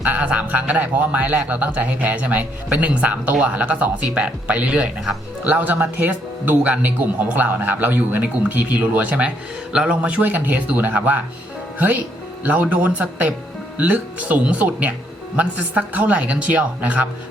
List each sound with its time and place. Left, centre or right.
0.0 s speech: centre